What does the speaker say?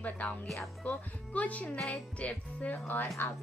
बताऊंगी आपको कुछ नए टिप्स और आप।